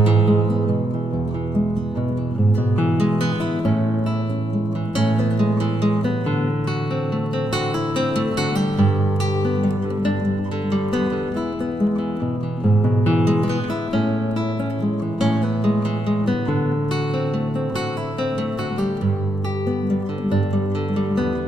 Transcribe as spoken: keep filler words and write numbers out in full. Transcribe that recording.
(no speech)